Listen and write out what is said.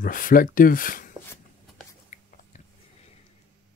Reflective.